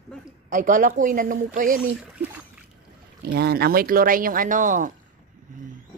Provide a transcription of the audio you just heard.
Ay, kala ko inano mo pa yan eh. Yan, amoy chlorine yung ano.